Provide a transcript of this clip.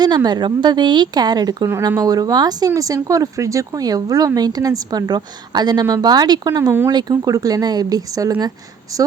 நம்ம ரொம்பவே கேர் எடுக்கணும். நம்ம ஒரு வாஷிங் மிஷினுக்கும் ஒரு ஃப்ரிட்ஜுக்கும் எவ்வளோ மெயின்டெனன்ஸ் பண்ணுறோம், அதை நம்ம பாடிக்கும் நம்ம மூளைக்கும் கொடுக்கலன்னா எப்படி சொல்லுங்கள்? ஸோ.